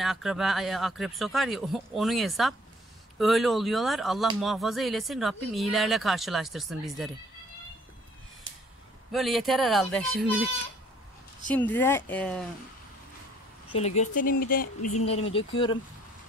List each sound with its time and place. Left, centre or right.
0.0 s speech: centre
9.1 s speech: centre
13.7 s speech: centre
14.8 s speech: left
15.3 s speech: centre